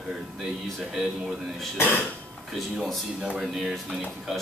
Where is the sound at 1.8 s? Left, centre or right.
Left.